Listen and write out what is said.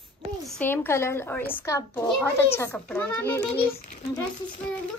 Same colour और इसका बहुत अच्छा कपड़ा है। ड्रेस इसमें रख।